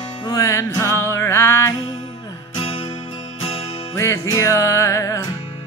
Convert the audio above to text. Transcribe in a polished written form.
Alright with your.